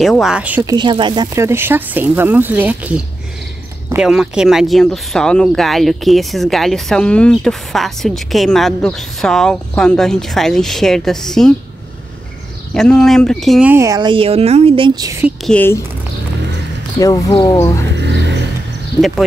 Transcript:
Eu acho que já vai dar pra eu deixar sem. Vamos ver aqui. Deu uma queimadinha do sol no galho, que esses galhos são muito fáceis de queimar do sol quando a gente faz enxerto assim. Eu não lembro quem é ela e eu não identifiquei. Eu vou... Depois.